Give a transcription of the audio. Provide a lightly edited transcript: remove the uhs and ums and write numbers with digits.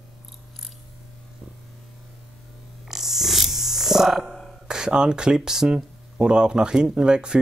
Zack, anklipsen oder auch nach hinten wegführen.